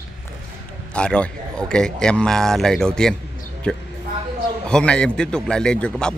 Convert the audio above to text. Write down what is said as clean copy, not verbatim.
Rồi, ok, em lời đầu tiên. Hôm nay em tiếp tục lại lên cho các bác.